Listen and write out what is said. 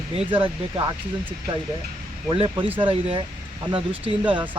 ಮೇಜರಾಗಿ ಬೇಕಾ ಆಕ್ಸಿಜನ್ ಸಿಗ್ತಾ ಇದೆ, ಒಳ್ಳೆ ಪರಿಸರ ಇದೆ ಅನ್ನೋ ದೃಷ್ಟಿಯಿಂದ.